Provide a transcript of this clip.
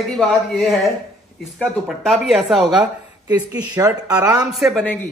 की बात यह है, इसका दुपट्टा भी ऐसा होगा कि इसकी शर्ट आराम से बनेगी।